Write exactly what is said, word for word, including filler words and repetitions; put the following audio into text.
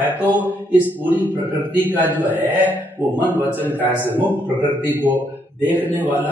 है तो इस पूरी प्रकृति का जो है वो मन वचन काय से मुक्त प्रकृति को देखने वाला।